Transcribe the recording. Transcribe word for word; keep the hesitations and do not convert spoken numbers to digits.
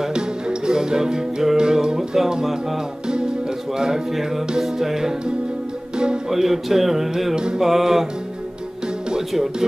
'Cause I love you, girl, with all my heart. That's why I can't understand why you're tearing it apart. What you're doing.